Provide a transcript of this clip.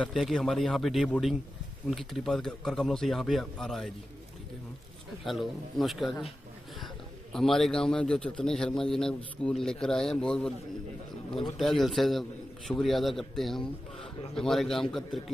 करते हैं कि हमारे यहाँ पे डे बोर्डिंग उनकी कृपा कर कमलों से यहाँ पे आ रहा है जी। ठीक है। हेलो, नमस्कार जी। हमारे गांव में जो चैतन्य शर्मा जी ने स्कूल लेकर आए हैं, बहुत बहुत बहुत तहे दिल से शुक्रिया अदा करते हैं हम। हमारे गांव का तरक्की।